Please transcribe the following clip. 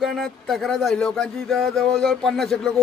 दुकानात तक्रार झाली लोकांची, तर जवळजवळ 50 एक लोक.